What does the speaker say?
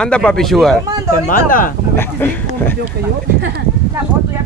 Anda, papi Sugar. Te manda. Como 25, yo que yo. La foto ya.